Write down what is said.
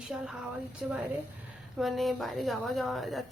বিশাল হাওয়া দিচ্ছে বাইরে, মানে বাইরে যাওয়া যাচ্ছে।